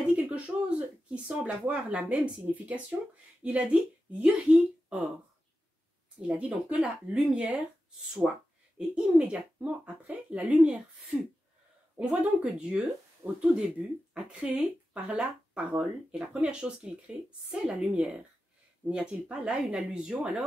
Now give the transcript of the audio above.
Dit quelque chose qui semble avoir la même signification. Il a dit Yehi Or. Il a dit donc que la lumière soit. Et immédiatement après, la lumière fut. On voit donc que Dieu, au tout début, a créé par la parole. Et la première chose qu'il crée, c'est la lumière. N'y a-t-il pas là une allusion alors?